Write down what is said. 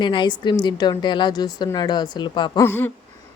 నేను ice cream తింటూ ఉంటే ఎలా చూస్తున్నాడో అసలు పాపం.